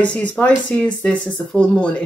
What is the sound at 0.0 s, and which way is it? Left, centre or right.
Speech, centre.